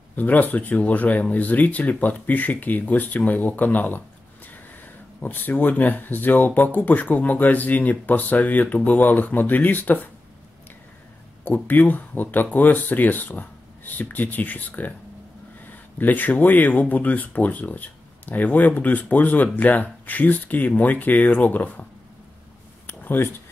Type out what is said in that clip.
Здравствуйте, уважаемые зрители, подписчики и гости моего канала. Вот сегодня сделал покупочку в магазине по совету бывалых моделистов. Купил вот такое средство септетическое. Для чего я его буду использовать? А его я буду использовать для чистки и мойки аэрографа. То есть